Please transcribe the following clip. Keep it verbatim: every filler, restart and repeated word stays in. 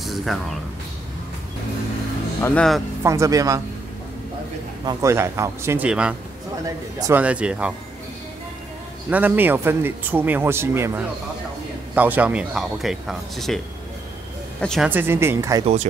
试试看好了。啊，那放这边吗？放柜台，好，先结吗？吃完再结。吃完再结，好。那那面有分粗面或细面吗？刀削面。刀削面，好，OK，好，谢谢。那请问这间店已经开多久？